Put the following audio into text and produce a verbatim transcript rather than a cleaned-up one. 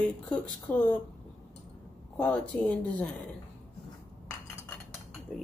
Cook's Club Quality and Design.